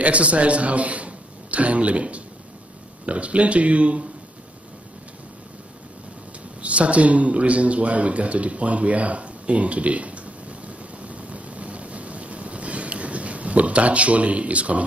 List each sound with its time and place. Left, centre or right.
0.0 s a man's voice: right
6.6 s speech: right
11.0 s vehicle: right